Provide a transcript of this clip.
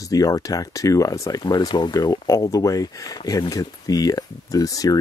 The RTAK 2, I was like, might as well go all the way and get the Series.